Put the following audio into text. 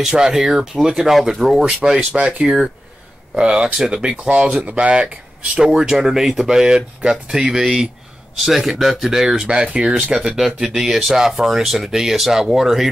Right here, look at all the drawer space back here. Like I said, the big closet in the back, storage underneath the bed, got the TV, second ducted airs back here. It's got the ducted DSI furnace and a DSI water heater.